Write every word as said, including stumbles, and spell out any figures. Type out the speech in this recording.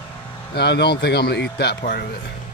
I don't think I'm gonna eat that part of it.